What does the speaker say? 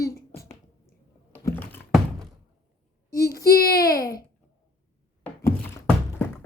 2.